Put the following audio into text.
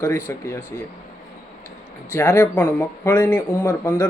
કરી શકીએ છીએ. જ્યારે પણ મગફળીની ઉંમર 15